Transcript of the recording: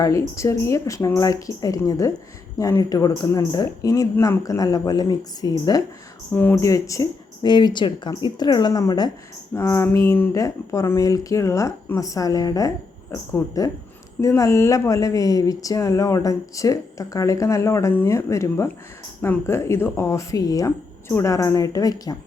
തക്കാളി ചെറിയ കഷ്ണങ്ങളാക്കി അരിഞ്ഞത് ഞാൻ ഇട്ട് കൊടുക്കുന്നുണ്ട്. ഇനി ഇത് നമുക്ക് നല്ലപോലെ മിക്സ് ചെയ്ത് മൂടി വെച്ച് വേവിച്ചെടുക്കാം. ഇത്രയുള്ള നമ്മുടെ മീനിന്റെ പുറമേലേക്കുള്ള മസാലയുടെ കൂട്ട്. ഇത് നല്ല പോലെ വേവിച്ച് നല്ല ഉടച്ച് തക്കാളിയൊക്കെ നല്ല ഉടഞ്ഞ് വരുമ്പോൾ നമുക്ക് ഇത് ഓഫ് ചെയ്യാം, ചൂടാറാനായിട്ട് വയ്ക്കാം.